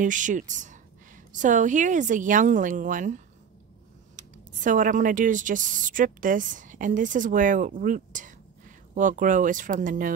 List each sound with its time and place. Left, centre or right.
0.0 s a woman's voice: right
4.5 s a woman's voice: right